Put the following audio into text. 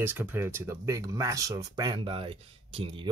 As compared to the big, massive Bandai King.